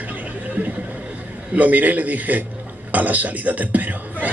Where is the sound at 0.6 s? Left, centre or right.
Right.